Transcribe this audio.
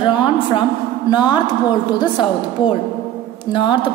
Drawn from North Pole to the South Pole. North.